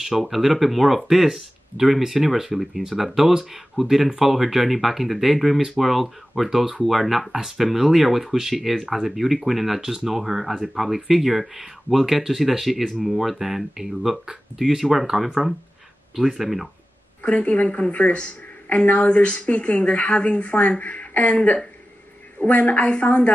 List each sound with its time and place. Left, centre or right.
0.0 s speech: centre
17.2 s a woman's voice: left